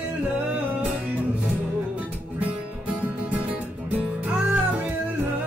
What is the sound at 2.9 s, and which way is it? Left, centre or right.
Music, right.